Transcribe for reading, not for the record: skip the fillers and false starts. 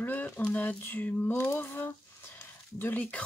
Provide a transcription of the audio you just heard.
Bleu, on a du mauve, de l'écran.